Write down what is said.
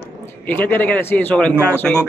¿Y qué tiene que decir sobre el caso? No tengo.